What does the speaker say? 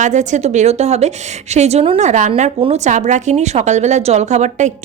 কাজ আছে, তো বেরোতে হবে, সেই জন্য না রান্নার কোনো চাপ রাখিনি। সকালবেলা জলখাবারটা একটু।